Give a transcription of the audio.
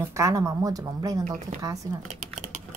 Qab no mas muaj cov mov nplej no ntau thiaj qab xwb na.